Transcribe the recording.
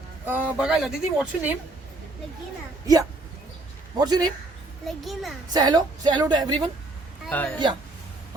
बघायला. दीदी, what's your name? Lagina. Yeah, what's your name? Lagina. Say hello, say hello to everyone. Hi. Yeah.